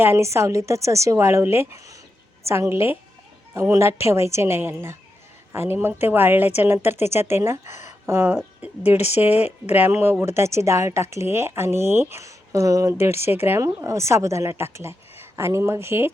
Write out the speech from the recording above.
आणि सावलीतच असे वाळवले चांगले, उन्हात ठेवायचे नाही यांना. आणि मग ते वाळल्याच्या नंतर त्याच्यात आहे ना 150 ग्रॅम उडदाची डाळ टाकली आहे आणि 150 ग्रॅम साबुदाणा टाकला आहे. आणि मग हे.